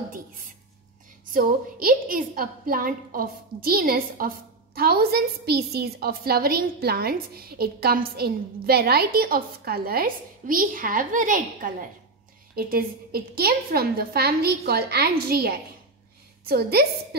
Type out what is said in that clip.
These. So it is a plant of genus of 1000 species of flowering plants. It comes in variety of colors. We have a red color. It came from the family called Andreae. So this